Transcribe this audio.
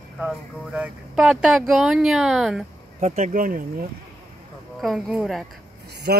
Kangurek. Patagonian. Patagonian, nie? Kangurek.